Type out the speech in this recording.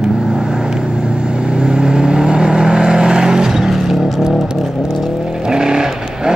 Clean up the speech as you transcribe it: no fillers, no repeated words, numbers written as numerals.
(no speech)